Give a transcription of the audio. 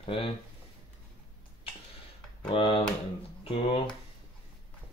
Okay. 1 and 2.